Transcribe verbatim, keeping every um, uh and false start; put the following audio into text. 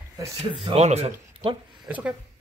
That shit's so Go on, good. Go on. It's okay.